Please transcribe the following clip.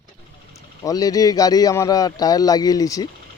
Already গাড়ি আমরা tyre লাগিয়ে নিয়েছি।